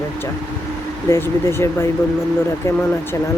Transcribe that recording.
শুভেচ্ছা। দেশ বিদেশের ভাই বোন বন্ধুরা কেমন আছেন?